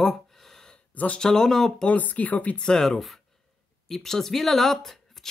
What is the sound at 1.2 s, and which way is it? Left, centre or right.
Speech, centre.